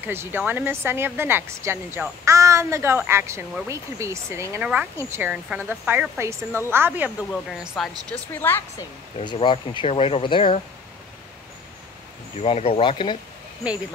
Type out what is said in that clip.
Because you don't want to miss any of the next Jen and Joe on the go action, where we could be sitting in a rocking chair in front of the fireplace in the lobby of the Wilderness Lodge, just relaxing. There's a rocking chair right over there. Do you want to go rocking it? Maybe.